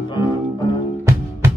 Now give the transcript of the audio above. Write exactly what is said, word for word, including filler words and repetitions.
Ba, ba.